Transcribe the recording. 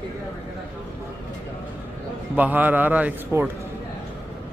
बाहर आ रहा एक्सपोर्ट।